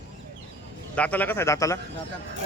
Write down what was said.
दाताला कसं आहे दाताला?